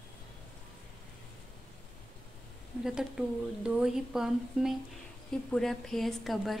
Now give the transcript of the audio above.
मेरा तो दो ही पंप में ही पूरा फेस कवर।